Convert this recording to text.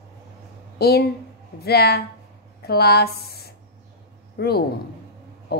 In the classroom.